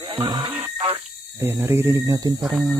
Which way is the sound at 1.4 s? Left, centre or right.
Centre.